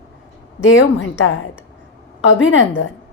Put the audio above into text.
देव म्हणतात, अभिनंदन.